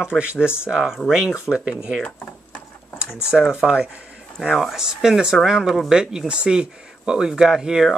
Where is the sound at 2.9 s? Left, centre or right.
Centre.